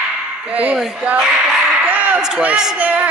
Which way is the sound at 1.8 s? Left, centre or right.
Right.